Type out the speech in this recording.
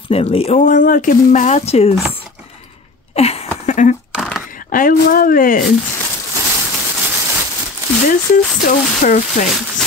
Definitely. Oh, and look, it matches. I love it. This is so perfect.